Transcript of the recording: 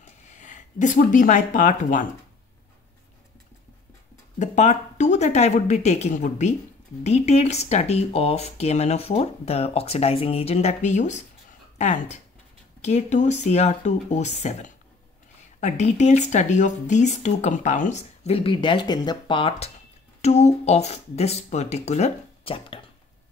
This would be my part 1. The part 2 that I would be taking would be detailed study of KMnO4, the oxidizing agent that we use, and K2Cr2O7. A detailed study of these two compounds will be dealt in the part 2 of this particular chapter.